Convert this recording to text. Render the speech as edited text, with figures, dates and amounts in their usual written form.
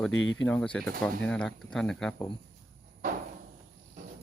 วัสดีพี่น้องเกษตรกรที่น่ารักทุกท่านนะครับผม